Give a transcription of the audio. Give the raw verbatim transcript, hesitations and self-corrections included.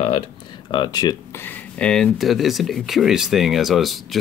Uh, chit. And uh, there's a curious thing as I was just.